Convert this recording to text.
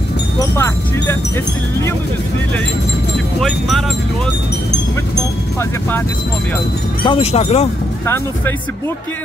Compartilha esse lindo desfile aí, que foi maravilhoso. Muito bom fazer parte desse momento. Tá no Instagram? Tá no Facebook.